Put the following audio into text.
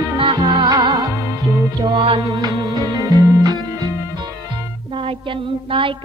ស្នេហាជូរជាន់ ស្ដាយចិនស្ដាយ។